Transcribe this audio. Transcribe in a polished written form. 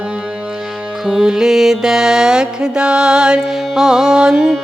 খুলে দেখ দ্বার।